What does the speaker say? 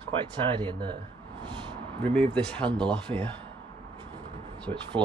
It's quite tidy in there. Remove this handle off here so it's flush.